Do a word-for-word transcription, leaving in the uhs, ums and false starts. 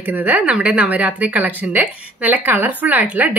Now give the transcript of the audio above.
നമ്മുടെ നവരാത്രി കളക്ഷന്റെ നല്ല കളർഫുൾ ആയിട്ടുള്ള.